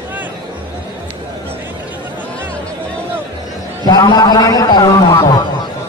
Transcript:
सामना करेंगे तरुण महतो।